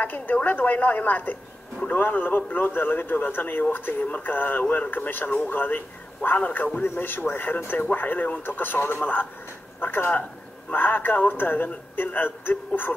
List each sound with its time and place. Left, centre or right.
0.0 s speech: left